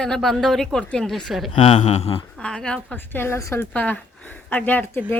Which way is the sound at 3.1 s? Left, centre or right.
Left.